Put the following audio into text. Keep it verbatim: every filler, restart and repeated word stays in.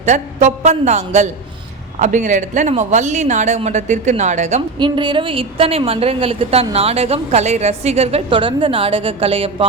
தொப்பந்தாங்கல் அப்படிங்கிற இடத்துல நம்ம வள்ளி நாடக மன்றத்திற்கு நாடகம். இன்று இரவு இத்தனை மன்றங்களுக்கு தான் நாடகம். கலை ரசிகர்கள் தொடர்ந்து நாடக கலையை.